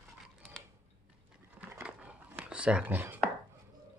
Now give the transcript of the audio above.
Sạc này.